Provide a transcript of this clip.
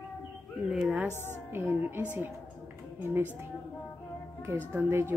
Le das en ese, en este, que es donde yo.